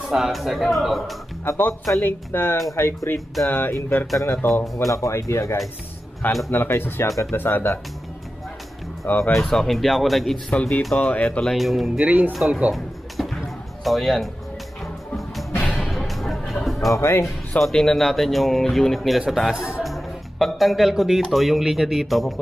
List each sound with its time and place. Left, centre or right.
0.0 s speech: centre
1.4 s speech: left
7.1 s speech: left
7.3 s speech: left
9.0 s speech: left
9.4 s speech: centre
10.5 s speech: centre
11.4 s speech: centre
12.0 s speech: centre
12.7 s music: centre
13.8 s speech: centre
15.6 s music: centre
16.9 s speech: left
17.6 s speech: centre